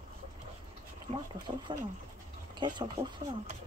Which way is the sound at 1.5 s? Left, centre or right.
Centre.